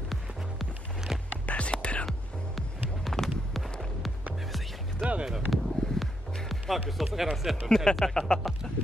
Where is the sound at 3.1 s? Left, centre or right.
Centre.